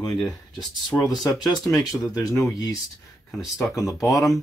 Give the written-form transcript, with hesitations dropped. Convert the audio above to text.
I'm going to just swirl this up just to make sure that there's no yeast kind of stuck on the bottom.